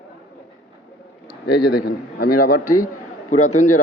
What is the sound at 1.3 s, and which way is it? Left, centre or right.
Speech, left.